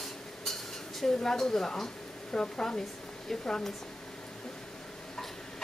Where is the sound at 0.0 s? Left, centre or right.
Centre.